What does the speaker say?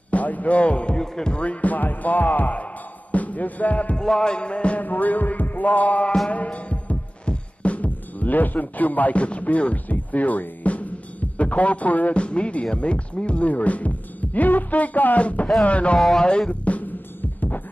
I know you can read my mind. Is that blind man really blind? Listen to my conspiracy theory. The corporate media makes me leery. You think I'm paranoid?